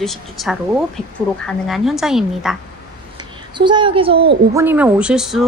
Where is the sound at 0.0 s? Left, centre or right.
Centre.